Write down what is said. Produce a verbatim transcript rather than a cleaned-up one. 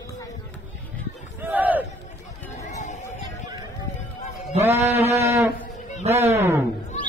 बाह्र नौ।